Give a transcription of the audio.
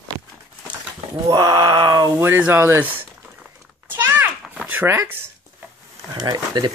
Wow, what is all this? Tracks. Tracks? All right, did they